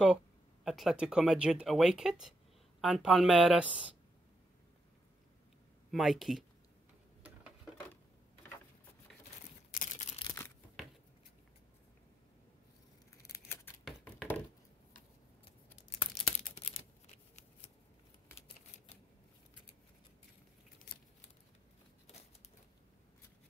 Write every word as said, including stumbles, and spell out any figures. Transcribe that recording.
Atletico Madrid away kit, and Palmeiras Mikey.